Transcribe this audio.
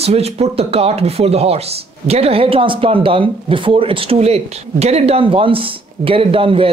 Which put the cart before the horse. Get a hair transplant done before it's too late. Get it done once, get it done well.